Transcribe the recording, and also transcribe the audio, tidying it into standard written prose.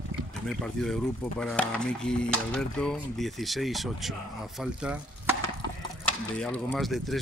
Primer partido de grupo para Miki y Alberto, 16-8, a falta de algo más de 3.